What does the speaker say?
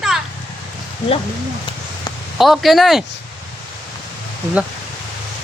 Okay na eh. Wala.